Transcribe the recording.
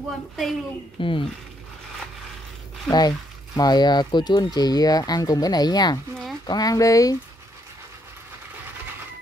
Quên mất tiêu luôn. Ừ. Đây, mời cô chú anh chị ăn cùng bé này nha. Nè. Con ăn đi.